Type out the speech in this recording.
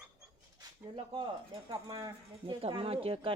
เดี๋ยวเราก็เดี๋ยวกลับมา เดี๋ยวกลับมาเจอกัน